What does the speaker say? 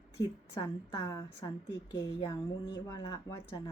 tiṭṭhantā santike yaṃ munivaravacanaṃ.